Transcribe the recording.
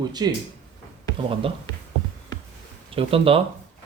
있지? 넘어간다. 자, 이거 딴다.